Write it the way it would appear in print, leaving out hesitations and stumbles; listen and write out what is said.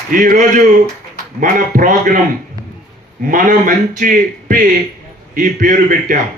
ఈరోజు మన ప్రోగ్రాం మన మంచి ఈ పేరు పెట్టాం.